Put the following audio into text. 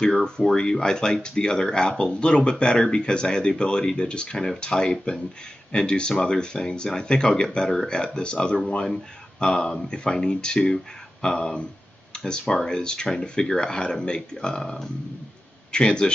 Clearer for you. I liked the other app a little bit better because I had the ability to just kind of type and do some other things. And I think I'll get better at this other one if I need to, as far as trying to figure out how to make transitions.